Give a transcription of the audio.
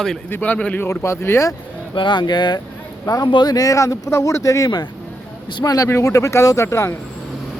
இது இப்ராஹிம் கலீல் ரோடு பாதையிலேயே வராங்க. வரும்போது நேராக அந்த இப்போ தான் வீடு தெரியுமே, இஸ்மாயில் நபி வீட்டை போய் கதவை தட்டுறாங்க.